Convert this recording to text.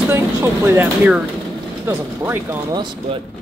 Thing. Hopefully that mirror doesn't break on us, but